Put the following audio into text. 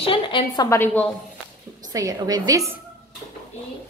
And somebody will say it. Okay, this.